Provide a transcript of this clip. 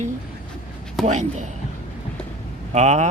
포핸드. 아.